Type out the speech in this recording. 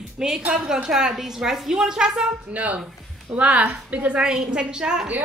Me and Kobe gonna try these rice. You want to try some? No. Why? Because I ain't take a shot? Yeah.